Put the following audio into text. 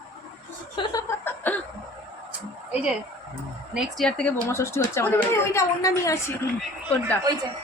এই যে next year থেকে বোমা ষষ্ঠী হচ্ছে আমাদের বাড়িতে। ওইটা অন্য নিয়ে আসি। কোনটা? ওই যে।